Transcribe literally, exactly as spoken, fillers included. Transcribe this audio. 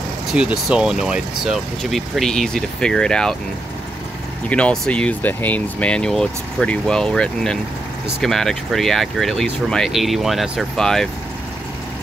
To the solenoid. So it should be pretty easy to figure it out. And you can also use the Haynes manual. It's pretty well written and the schematic's pretty accurate, at least for my eighty-one S R five.